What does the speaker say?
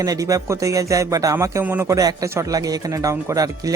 এখানে রিভাইভ করতে গিয়ে যায়, বাট আমাকেও মনে করে একটা শট লাগে এখানে ডাউন করে আর।